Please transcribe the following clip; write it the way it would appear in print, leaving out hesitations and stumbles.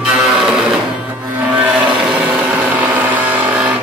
(no speech)